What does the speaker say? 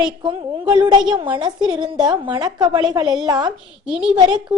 உங்களுடைய மனசில் இருந்த மனக்கவலைகள் எல்லாம் இனி வரைக்கும்.